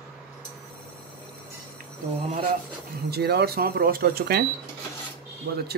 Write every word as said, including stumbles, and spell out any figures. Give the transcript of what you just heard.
तो हमारा जीरा और सौंफ रोस्ट हो चुके हैं, बहुत अच्छी।